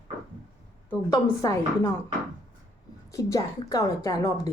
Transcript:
ต้ม ต้มใส่พี่น้อง คิดอยากคือเก่าละจ้ารอบดึก